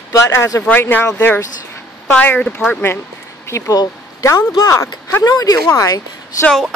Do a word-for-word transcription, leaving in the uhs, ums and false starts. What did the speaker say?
But as of right now, there's fire department people down the block. Have no idea why. So.